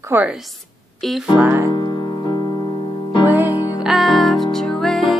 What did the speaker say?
Chorus, E flat. Wave after wave.